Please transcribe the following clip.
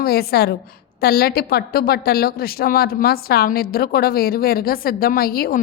వేశారు. తెల్లటి పట్టు బట్టల్లో కృష్ణవర్మ, శ్రావణి ఇద్దరు కూడా వేరువేరుగా సిద్ధమయ్యి.